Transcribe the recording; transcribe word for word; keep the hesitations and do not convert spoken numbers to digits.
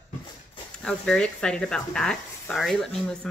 I was very excited about that. Sorry, let me move some.